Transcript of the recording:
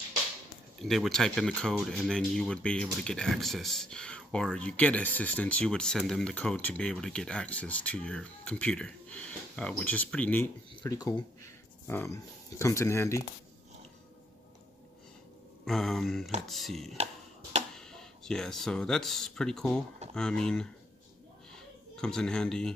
They would type in the code and then you would be able to get access, or you get assistance, you would send them the code to be able to get access to your computer, which is pretty neat, pretty cool. Comes in handy. Let's see. Yeah, so that's pretty cool. I mean, comes in handy.